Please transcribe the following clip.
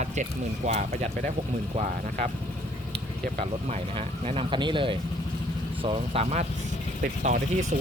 70,000 กว่า ประหยัดไปได้ 60,000 กว่านะครับ เทียบกับรถใหม่นะฮะ แนะนำคันนี้เลย สามารถติดต่อได้ที่